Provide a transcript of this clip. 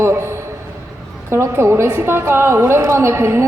그렇게 오래 쉬다가 오랜만에 뵙는.